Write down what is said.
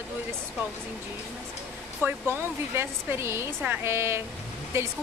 Desses povos indígenas. Foi bom viver essa experiência deles.